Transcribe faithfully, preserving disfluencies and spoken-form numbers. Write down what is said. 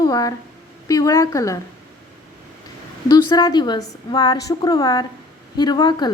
वार पिवळा कलर. दुसरा दिवस वार शुक्रवार, हिरवा कलर.